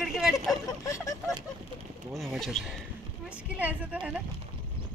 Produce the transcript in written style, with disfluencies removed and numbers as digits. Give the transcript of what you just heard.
बहुत हवा चल रहा है। मुश्किल है ऐसे तो, है ना।